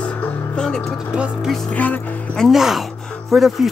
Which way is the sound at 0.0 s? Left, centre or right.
Centre.